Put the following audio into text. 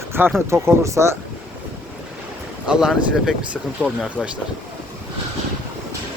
Karnı tok olursa Allah'ın izniyle pek bir sıkıntı olmuyor arkadaşlar.